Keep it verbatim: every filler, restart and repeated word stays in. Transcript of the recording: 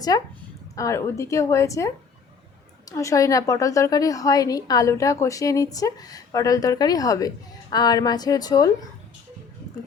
আর ওদিকে হয়েছে, সরি না, পটল তরকারি হয়নি, আলুটা কষিয়ে নিচ্ছে, পটল তরকারি হবে। আর মাছের ঝোল।